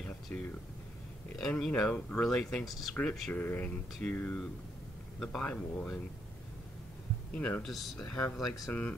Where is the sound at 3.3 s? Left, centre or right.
Left.